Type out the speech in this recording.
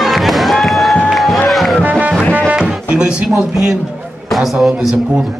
Y lo hicimos bien hasta donde se pudo.